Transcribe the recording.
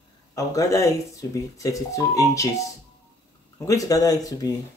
I'll gather it to be 32 inches. I'm going to gather it to be